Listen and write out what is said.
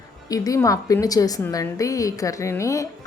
ఇది మా పిన్ని చేసిందండి ఈ కర్రీని.